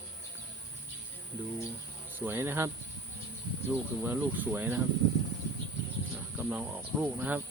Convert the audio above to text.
ดูสวยนะครับ ลูกคือว่าลูกสวยนะครับ กำลังออกลูกนะครับ